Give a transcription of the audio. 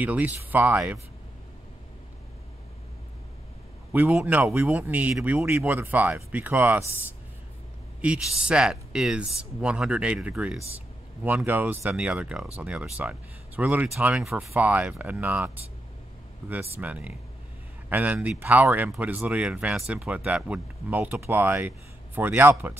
At least 5. We won't need more than 5 because each set is 180 degrees. One goes, then the other goes on the other side. So we're literally timing for 5 and not this many. And then the power input is literally an advanced input that would multiply for the output.